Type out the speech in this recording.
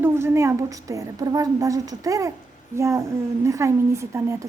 Довжини або 4. Переважно навіть 4. Нехай мені та ниточка.